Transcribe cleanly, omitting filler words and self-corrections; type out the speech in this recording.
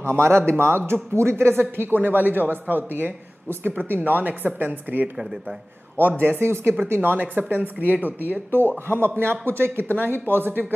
हमारा दिमाग जो पूरी तरह से ठीक होने वाली जो अवस्था होती है उसके प्रति non acceptance create कर देता है, और जैसे ही उसके प्रति non acceptance create होती है तो हम अपने आप को चाहे कितना ही पॉजिटिव।